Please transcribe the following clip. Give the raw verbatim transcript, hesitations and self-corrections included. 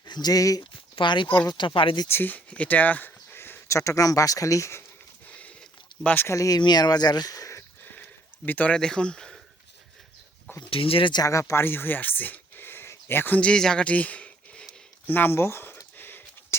যে পাহাড়ি পর্বতটা পাড়ি দিচ্ছি, এটা চট্টগ্রাম বাঁশখালী, বাঁশখালী মিয়ার বাজার ভিতরে। দেখুন, খুব ডেঞ্জারাস জায়গা পাড়ি হয়ে আসছে। এখন যে জায়গাটি নামবো।